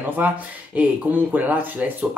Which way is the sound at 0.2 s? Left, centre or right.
Right.